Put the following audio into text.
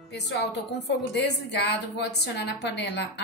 Pessoal, tô com o fogo desligado, vou adicionar na panela